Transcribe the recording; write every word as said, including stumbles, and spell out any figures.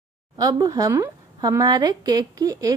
अब हम हमारे केक की एक।